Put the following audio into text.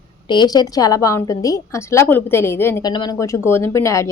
Taste అయితే చాలా బాగుంటుంది. అసలు పులుపు తెలియదు, ఎందుకంటే మనం కొంచెం గోధుమ పిండి యాడ్.